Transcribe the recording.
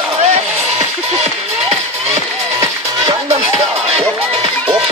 Gangnam Style.